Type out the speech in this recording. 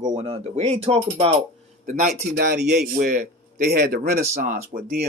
Going under. We ain't talk about the 1998 where they had the Renaissance, where